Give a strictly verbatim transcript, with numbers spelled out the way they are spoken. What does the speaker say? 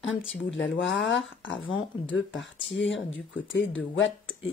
Un petit bout de la Loire avant de partir du côté de Watt et